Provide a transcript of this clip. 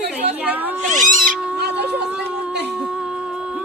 माझा श्वास लय मोठा आहे.